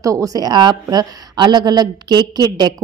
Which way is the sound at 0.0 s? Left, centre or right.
Right.